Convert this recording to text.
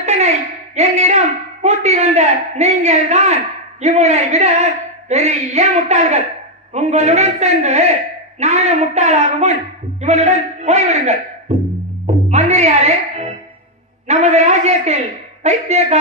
என்னிடம் கூட்டி வந்த நீங்கள் தான் இவனை விட பெரிய முட்டாள்கள். உங்களுடன் சென்று நானும் முட்டாளாகும் முன் இவனுடன் போய்விடுங்கள். மந்திரியாரே, நமது ராஜ்யத்தில் பைத்தியக்கார.